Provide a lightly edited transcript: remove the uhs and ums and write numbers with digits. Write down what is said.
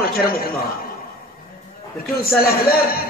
Kərim oxumağa. Bütün sələflər.